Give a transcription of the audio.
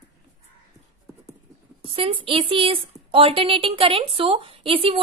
Since AC is alternating current, so AC